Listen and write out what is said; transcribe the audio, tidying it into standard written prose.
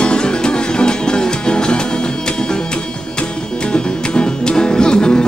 Who?